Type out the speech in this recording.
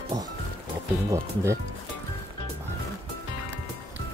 걸린 것 같은데.